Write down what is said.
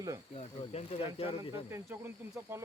त्यांच्यानंतर त्यांच्याकडून तुमचा फॉलो.